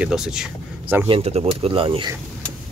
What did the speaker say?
Dosyć zamknięte to było tylko dla nich.